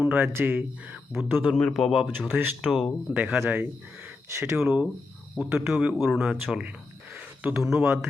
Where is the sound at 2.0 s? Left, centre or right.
Centre.